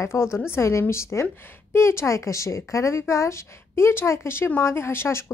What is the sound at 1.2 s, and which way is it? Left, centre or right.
Speech, left.